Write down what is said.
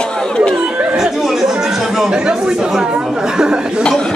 Et nous, on les a déjà vus en coulisses, ça vaut le coup, hein. Donc,